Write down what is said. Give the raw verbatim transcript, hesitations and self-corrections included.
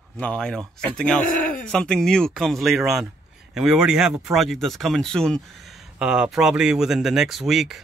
No, I know. Something else. Something new comes later on. And we already have a project that's coming soon, uh, probably within the next week.